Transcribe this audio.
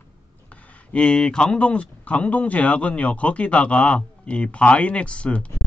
이 광동제약은요, 거기다가 이 바이넥스,